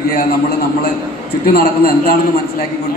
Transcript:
നമ്മൾ ചുറ്റും നടക്കുന്ന എന്താണെന്ന് മനസ്സിലാക്കിക്കൊണ്ട്.